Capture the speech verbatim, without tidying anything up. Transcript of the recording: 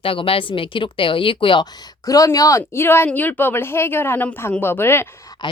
다고 말씀에 기록되어 있고요. 그러면 이러한 율법을 해결하는 방법을